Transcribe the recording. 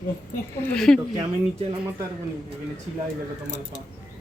তোকে আমি নিচে নামাতে পারবো না, এখানে ছিলাই যাবে তোমার পা।